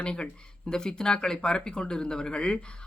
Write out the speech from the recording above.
இந்த ஃபித்னாக்களை பரப்பி கொண்டு இருந்தவர்கள்.